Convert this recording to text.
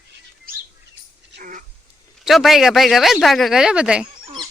જો ભાઈગા ભાઈગા વેજ ભાગે કરે બધાય.